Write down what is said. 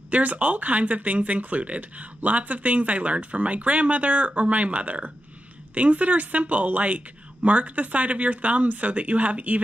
There's all kinds of things included. Lots of things I learned from my grandmother or my mother. Things that are simple, like mark the side of your thumb so that you have even